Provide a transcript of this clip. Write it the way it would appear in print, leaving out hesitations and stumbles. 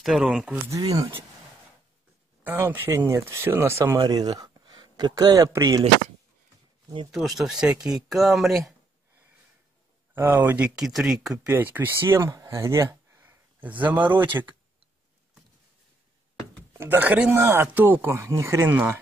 Сторонку сдвинуть. А вообще нет, все на саморезах. Какая прелесть. Не то, что всякие Камри, Audi Q3, Q5, Q7, где заморочек. Да хрена, а толку ни хрена.